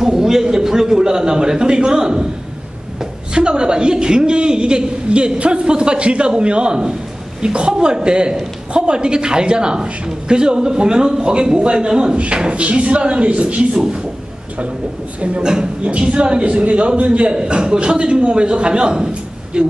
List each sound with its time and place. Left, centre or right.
0.0 s a sound: centre
3.3 s a man's voice: right
15.1 s a man's voice: right
15.4 s a man's voice: centre
15.8 s a man's voice: right